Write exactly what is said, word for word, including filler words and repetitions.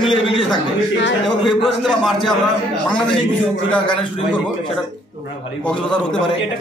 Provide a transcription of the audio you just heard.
মিলে মিলিয়ে থাকবে। এবং ফেব্রুয়ারিতে বা মার্চে আমরা বাংলাদেশে কিছু দুটা গানের শুটিং করবো, সেটা কক্সবাজার হতে পারে।